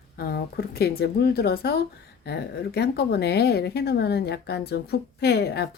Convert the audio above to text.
그렇게 이제 물들어서 이렇게 한꺼번에 이렇게 해놓으면은 약간 좀 부패,